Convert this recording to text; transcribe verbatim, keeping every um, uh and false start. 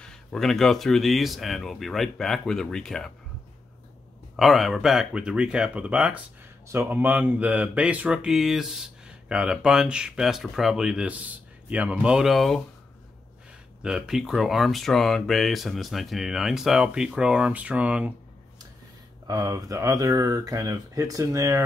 We're gonna go through these and we'll be right back with a recap. All right, we're back with the recap of the box. So among the base rookies, got a bunch. Best were probably this Yamamoto, the Pete Crow Armstrong base, and this nineteen eighty-nine style Pete Crow Armstrong. Of the other kind of hits in there,